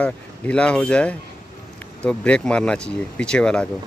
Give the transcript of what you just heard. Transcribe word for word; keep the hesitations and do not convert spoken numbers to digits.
ढीला हो जाए तो ब्रेक मारना चाहिए पीछे वाला को।